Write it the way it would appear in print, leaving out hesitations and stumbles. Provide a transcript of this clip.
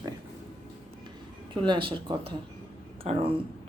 চলে আসার কথা, কারণ।